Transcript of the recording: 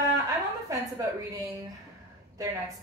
I'm on the fence about reading their next